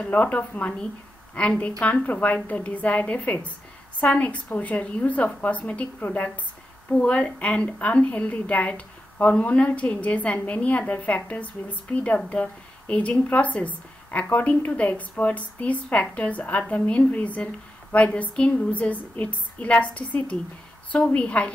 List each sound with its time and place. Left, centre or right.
0.0 s a woman's voice: left